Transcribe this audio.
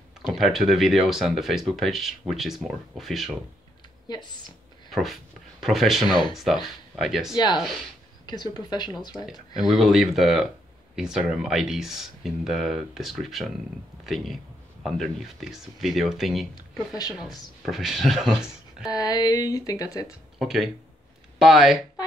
Compared to the videos and the Facebook page, which is more official. Yes. Professional stuff, I guess. Yeah, because we're professionals, right? Yeah. And we will leave the Instagram IDs in the description thingy underneath this video thingy. Professionals. Professionals. I think that's it. Okay. Bye. Bye.